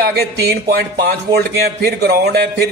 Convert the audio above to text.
आगे 3.5 वोल्ट के हैं, फिर ग्राउंड है, फिर।